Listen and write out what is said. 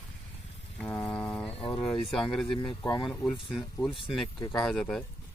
और इसे अंग्रेजी में common wolf snake कहा जाता है।